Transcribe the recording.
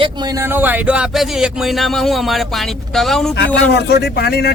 એક મહિનાનો વાયદો આપે છે. એક મહિનામાં હું અમારે પાણી તલાવનું પીવાનું? આટલા વર્ષોથી પાણી.